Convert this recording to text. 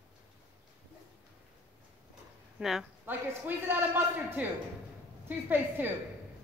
No. Like you're squeezing out a mustard tube. Toothpaste tube.